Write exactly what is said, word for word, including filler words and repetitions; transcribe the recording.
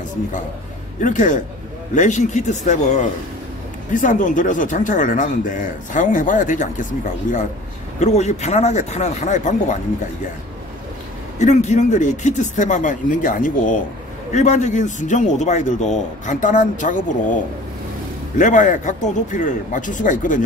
않습니까? 이렇게 레이싱 kit step을 비싼 돈 들여서 장착을 해놨는데 사용해봐야 되지 않겠습니까? 우리가. 그리고 이게 편안하게 타는 하나의 방법 아닙니까, 이게. 이런 기능들이 kit step만 있는 게 아니고 일반적인 순정 오토바이들도 간단한 작업으로 레바의 각도 높이를 맞출 수가 있거든요.